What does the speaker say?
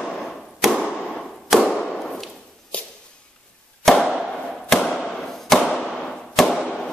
(no speech)